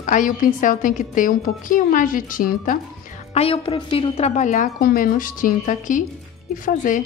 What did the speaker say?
Aí o pincel tem que ter um pouquinho mais de tinta. Aí eu prefiro trabalhar com menos tinta aqui e fazer.